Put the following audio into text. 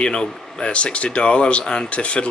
you know, $60, and to fiddle.